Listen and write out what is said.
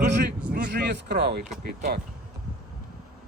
Дуже, дуже яскравий такий, так.